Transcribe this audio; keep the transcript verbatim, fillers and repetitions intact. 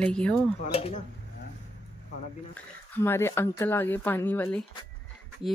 लगी हो। खाना पीना, खाना पीना। हमारे अंकल आ गए पानी वाले। ये।